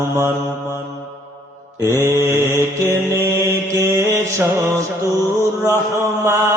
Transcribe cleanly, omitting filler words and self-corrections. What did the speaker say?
এক নেকে 70 রহমান।